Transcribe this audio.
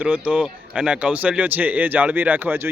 તો એના કૌશલ્યો છે એ જાળવી રાખવા જોઈએ.